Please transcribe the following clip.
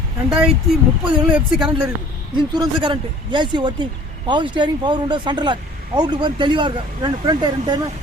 2030 வரையிலும் எஃப்சி கரண்ட்டில் இருக்குது. Insurance current, AC working, power steering, power window, central lock. Outlook வந்து தெளிவாக இருக்கும். ரெண்டு ஃப்ரண்ட் ரெண்டு டைமே.